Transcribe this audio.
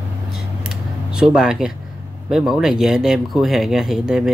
Số 3 nha. Mấy mẫu này về anh em khui hàng ra thì anh em.